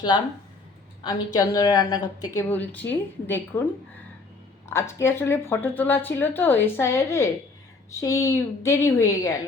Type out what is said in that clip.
আসলাম। আমি চন্দনা রান্নাঘর থেকে বলছি। দেখুন, আজকে আসলে ফটো তোলা ছিল তো এসআইআরে, সেই দেরি হয়ে গেল।